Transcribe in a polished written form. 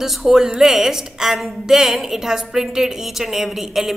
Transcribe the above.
This whole list and then it has printed each and every element.